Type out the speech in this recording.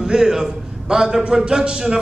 Live by the production of